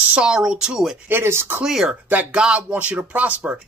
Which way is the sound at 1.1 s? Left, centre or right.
Right.